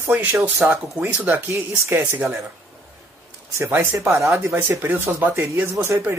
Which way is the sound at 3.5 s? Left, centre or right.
Right.